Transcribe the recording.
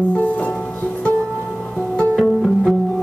(no speech)